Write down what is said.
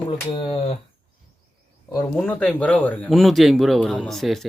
உங்களுக்கு ஒரு 350 ரூபா வருங்க. 350 ரூபா வருது. சரி.